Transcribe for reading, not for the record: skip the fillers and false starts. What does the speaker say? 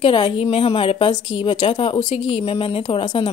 कढ़ाई में हमारे पास घी बचा था, उसी घी में मैंने थोड़ा सा।